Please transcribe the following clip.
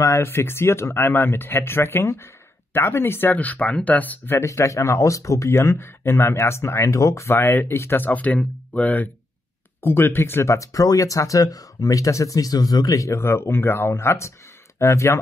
Einmal fixiert und einmal mit Headtracking. Da bin ich sehr gespannt, das werde ich gleich einmal ausprobieren in meinem ersten Eindruck, weil ich das auf den Google Pixel Buds Pro jetzt hatte und mich das jetzt nicht so wirklich irre umgehauen hat. Wir haben